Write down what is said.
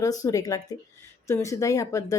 सुरेख लागते. तुम्हीसुद्धा ह्या पद्धत.